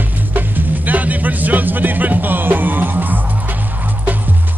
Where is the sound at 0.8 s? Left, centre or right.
Right.